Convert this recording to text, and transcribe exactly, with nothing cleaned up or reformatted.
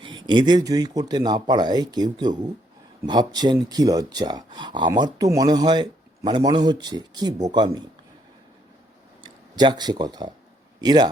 এদের জয়ী করতে না পারায় কেউ কেউ ভাবছেন কি লজ্জা। আমার তো মনে হয়, মানে মনে হচ্ছে কি বোকামি। যাক সে কথা, এরা।